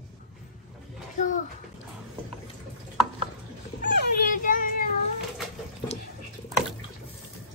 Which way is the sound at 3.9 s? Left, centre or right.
Left.